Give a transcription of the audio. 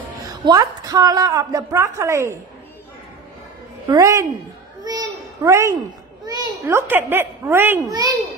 What color of the broccoli? Green. Green. Green. Green. Look at that green. Green.